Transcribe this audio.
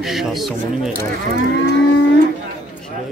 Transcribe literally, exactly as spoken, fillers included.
Шаст сомонӣ меғалтад.